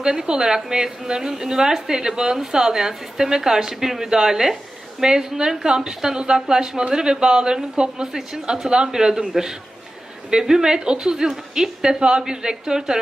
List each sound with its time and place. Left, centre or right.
0.0 s a woman's voice: centre